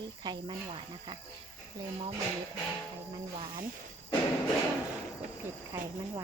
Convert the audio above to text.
ไข่มันหวานนะคะ เลมอนมันนิดนะคะไข่มันหวาน พูดผิดไข่มันหวาน